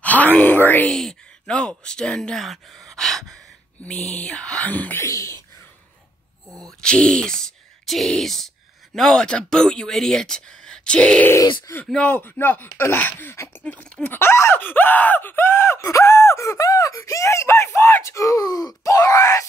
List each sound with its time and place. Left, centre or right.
0.0 s speech: left
0.8 s a sound: centre
1.6 s speech: centre
5.0 s speech: left
6.6 s speech: centre
12.1 s speech: left
13.6 s speech: left
14.0 s speech: left
15.8 s gasp: left
16.6 s speech: left